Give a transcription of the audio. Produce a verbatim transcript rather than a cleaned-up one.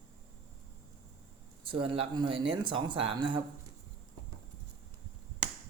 ส่วนหลักหน่วยเน้นสอง สามนะครับ